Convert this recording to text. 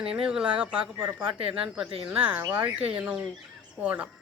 நினைவுகளாக பார்க்க போகிற பாட்டு என்னன்னு பார்த்தீங்கன்னா, வாழ்க்கை என்னும் ஓடம்.